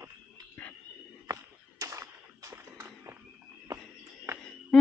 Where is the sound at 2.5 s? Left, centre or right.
Right.